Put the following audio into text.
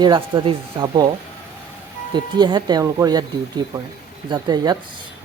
এই ৰাস্তা দি যাব, তেতিয়াহে তেওঁলোকৰ ইয়াত ডিউটি পৰে, যাতে ইয়াত।